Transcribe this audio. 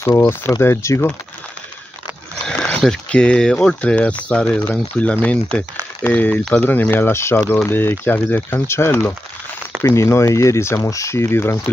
Strategico, perché oltre a stare tranquillamente, il padrone mi ha lasciato le chiavi del cancello, quindi noi ieri siamo usciti tranquillamente.